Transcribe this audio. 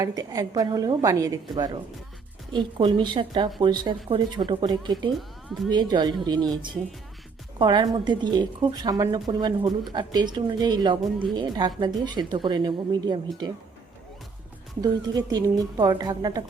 বাড়িতে একবার হলেও বানিয়ে দেখতে পারো। এই কলমি শাকটা পরিষ্কার করে ছোট করে কেটে ধুয়ে জল ঝরিয়ে নিয়েছি। কড়ার মধ্যে দিয়ে খুব সামান্য পরিমাণ হলুদ আর টেস্ট অনুযায়ী লবণ দিয়ে ঢাকনা দিয়ে সেদ্ধ করে নেব মিডিয়াম হিটে। 2 থেকে 3 মিনিট পর ঢাকনাটা।